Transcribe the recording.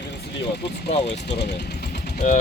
Він зліва, тут з правої сторони.